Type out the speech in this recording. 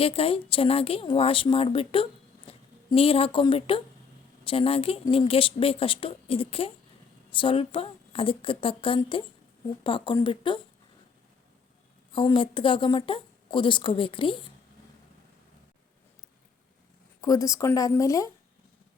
ನುಗ್ಗೆಕಾಯಿ ಚೆನ್ನಾಗಿ ವಾಶ್ ಮಾಡಿಬಿಟ್ಟು ನೀರು ಹಾಕ್ಕೊಂಬಿಟ್ಟು ಚೆನ್ನಾಗಿ ನಿಮ್ಗೆ ಎಷ್ಟು ಬೇಕಷ್ಟು ಇದಕ್ಕೆ ಸ್ವಲ್ಪ ಅದಕ್ಕೆ ತಕ್ಕಂತೆ ಉಪ್ಪು ಹಾಕ್ಕೊಂಡ್ಬಿಟ್ಟು ಅವು ಮೆತ್ತಗಾಗೋ ಮಟ್ಟ ಕುದಿಸ್ಕೋಬೇಕ್ರಿ. ಕುದಿಸ್ಕೊಂಡಾದ್ಮೇಲೆ.